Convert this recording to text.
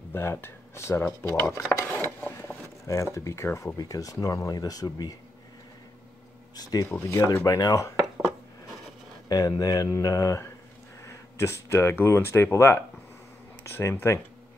That setup block. I have to be careful because normally this would be stapled together by now. And then just glue and staple that. Same thing.